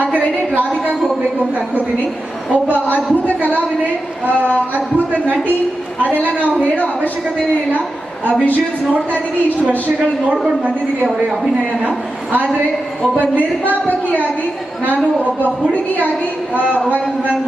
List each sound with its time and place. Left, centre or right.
2.7 s a woman's voice: left
6.0 s a woman's voice: right
6.7 s a woman's voice: left
11.8 s a woman's voice: right